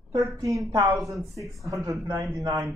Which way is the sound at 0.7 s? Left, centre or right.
Right.